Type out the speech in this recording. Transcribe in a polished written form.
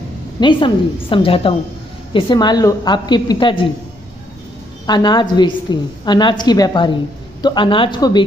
नहीं समझी? समझाता हूँ। जैसे मान लो आपके पिताजी अनाज बेचते हैं, अनाज के व्यापारी, तो अनाज को।